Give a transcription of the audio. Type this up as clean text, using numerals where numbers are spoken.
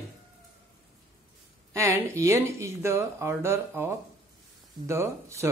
And n is the order of the.